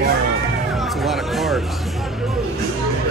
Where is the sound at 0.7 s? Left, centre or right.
Centre.